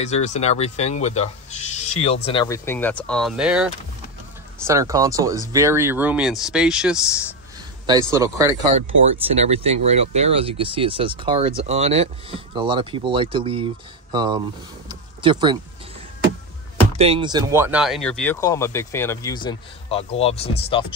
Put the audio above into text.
Visors and everything with the shields and everything that's on there. Center console is very roomy and spacious. Nice little credit card ports and everything right up there. As you can see, it says cards on it. And a lot of people like to leave different things and whatnot in your vehicle. I'm a big fan of using gloves and stuff.